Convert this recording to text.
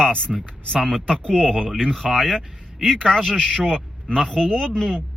Власник саме такого Лінхая і каже, що на холодну.